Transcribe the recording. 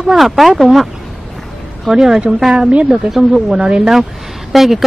Rất là tốt đúng không ạ? Có điều là chúng ta biết được cái công dụng của nó đến đâu. Đây cái cây.